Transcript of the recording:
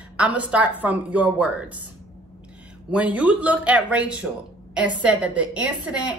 I'm gonna start from your words. When you looked at Rachel and said that the incident